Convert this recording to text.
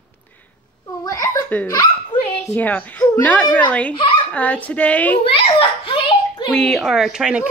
Boo. Yeah, not really. Today we are trying to